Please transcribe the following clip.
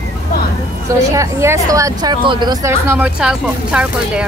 So he has to add charcoal because there's no more charcoal there.